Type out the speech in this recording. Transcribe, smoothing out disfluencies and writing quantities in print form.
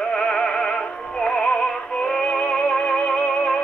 That was.